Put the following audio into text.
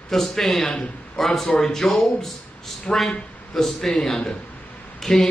to stand, or I'm sorry, Job's strength to stand came.